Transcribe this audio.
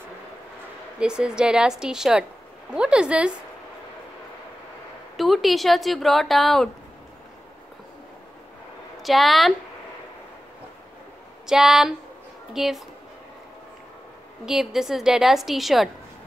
This is Deda's t-shirt. What is this? Two t-shirts you brought out. Jam. Jam. Give. Give. This is Deda's t-shirt.